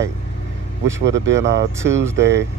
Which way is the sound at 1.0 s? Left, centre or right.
Right.